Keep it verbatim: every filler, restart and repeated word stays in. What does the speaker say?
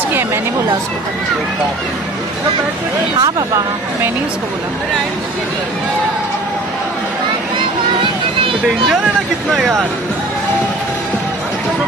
किया, मैंने बोला उसको। हाँ बाबा, हाँ, मैंने उसको बोला। डेंजर है ना कितना यार।